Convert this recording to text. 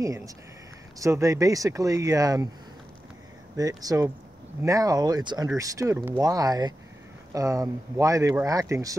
So they basically, so now it's understood why they were acting.